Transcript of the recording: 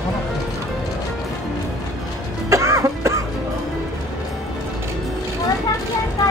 長崎県。